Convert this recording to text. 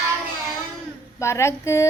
வரக்கு.